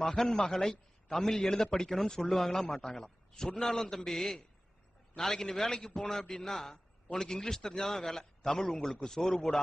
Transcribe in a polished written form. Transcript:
மகன் மகளை தமிழ் எழுத படிக்கணும்னு சொல்லுவாங்களா மாட்டாங்களா? சொன்னாலும் தம்பி, நாளைக்கு நீ வேலைக்கு போன அப்படின்னா உனக்கு இங்கிலீஷ் தெரிஞ்சாதான் வேலை. தமிழ் உங்களுக்கு சோறு போட.